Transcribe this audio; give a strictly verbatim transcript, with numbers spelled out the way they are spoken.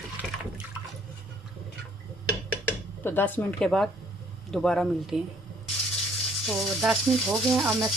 तो दस मिनट के बाद दोबारा मिलते हैं। तो दस मिनट हो गए हैं। अब मैं।